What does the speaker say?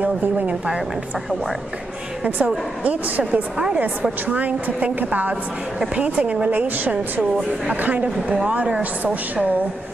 Viewing environment for her work. And so each of these artists were trying to think about their painting in relation to a kind of broader social